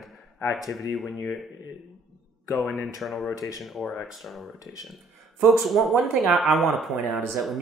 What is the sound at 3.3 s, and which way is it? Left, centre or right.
Speech, left.